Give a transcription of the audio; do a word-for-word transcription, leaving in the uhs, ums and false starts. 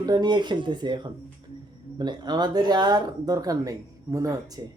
নিয়ে খেলতেছে এখন, মানে আমাদের আর দরকার নেই মনে হচ্ছে।